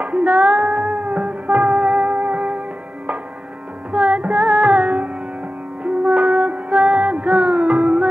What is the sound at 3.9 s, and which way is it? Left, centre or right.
Music, right.